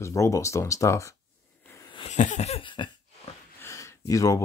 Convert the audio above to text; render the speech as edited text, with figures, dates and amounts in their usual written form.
Because robots don't starve. These robots.